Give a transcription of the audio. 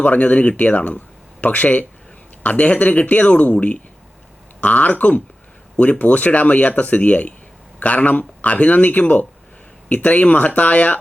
പറഞ്ഞതിന് കിട്ടിയതാണെന്ന്. പക്ഷേ അദ്ദേഹത്തിന് കിട്ടിയതോടുകൂടി ആർക്കും ഒരു പോസ്റ്റ് ഇടാൻ വയ്യാത്ത സ്ഥിതിയായി. കാരണം അഭിനന്ദിക്കുമ്പോൾ ഇത്രയും മഹത്തായ